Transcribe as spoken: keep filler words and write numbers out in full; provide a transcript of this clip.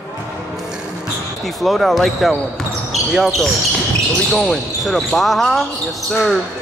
The floater, I like that one. We out though. Where we going? To the Baja? Yes, sir.